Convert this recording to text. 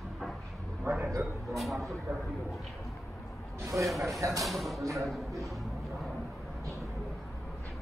Banyak tuh, kurang masuk kaki. Oh, yang.